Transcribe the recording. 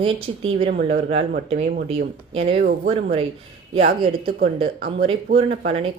முயற்சி தீவிரம் உள்ளவர்களால் மட்டுமே முடியும். எனவே ஒவ்வொரு முறையாக எடுத்துக்கொண்டு அம்முறை பூரண பலனை.